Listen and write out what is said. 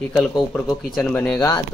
कि कल को ऊपर को किचन बनेगा।